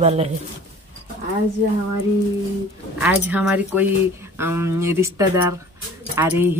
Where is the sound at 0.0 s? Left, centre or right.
Right.